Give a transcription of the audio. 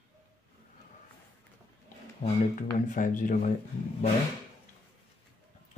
102.50 भयो।